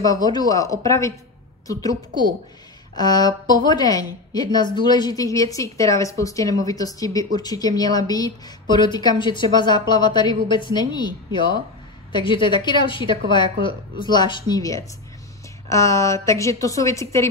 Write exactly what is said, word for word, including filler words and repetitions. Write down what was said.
Vodu a opravit tu trubku. Povodeň, jedna z důležitých věcí, která ve spoustě nemovitostí by určitě měla být. Podotýkám, že třeba záplava tady vůbec není, jo? Takže to je taky další taková jako zvláštní věc. A, takže to jsou věci, které